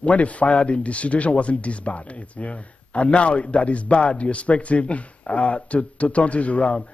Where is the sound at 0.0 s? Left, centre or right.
Left.